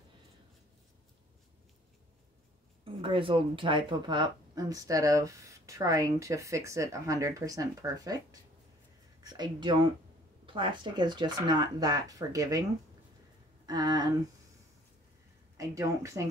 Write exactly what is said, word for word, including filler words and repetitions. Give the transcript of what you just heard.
Grizzled type of pup instead of trying to fix it a hundred percent perfect. 'Cause I don't, plastic is just not that forgiving, and I don't think